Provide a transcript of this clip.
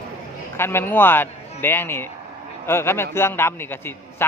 คันแม่นงัวแดงนี่ เออคันแม่นเครื่องดำนี่ก็สิ